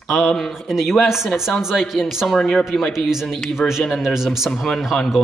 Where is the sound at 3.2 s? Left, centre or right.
Centre.